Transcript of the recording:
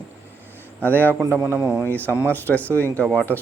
అదే కాకుండా మనము ఈ సమ్మర్ స్ట్రెస్ ఇంకా వాటర్.